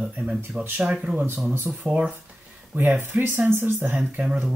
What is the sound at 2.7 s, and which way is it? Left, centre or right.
Speech, right.